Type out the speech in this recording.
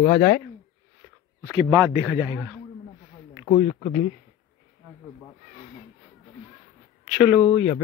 हुआ जाए, उसके बाद देखा जाएगा, कोई दिक्कत नहीं। चलो यहाँ पे।